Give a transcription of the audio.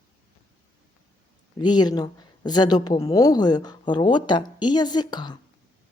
Вірно, за допомогою рота і язика.